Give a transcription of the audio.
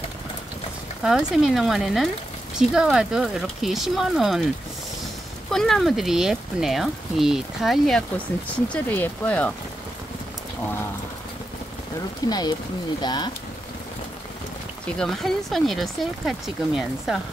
바우새미 농원에는 비가 와도 이렇게 심어놓은 꽃나무들이 예쁘네요. 이 다알리아 꽃은 진짜로 예뻐요. 와, 이렇게나 예쁩니다. 지금 한 손으로 셀카 찍으면서.